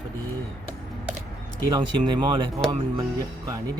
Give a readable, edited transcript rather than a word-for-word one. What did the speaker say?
พอดี ที่ลองชิมในหม้อเลยเพราะว่ามันเยอะกว่านิด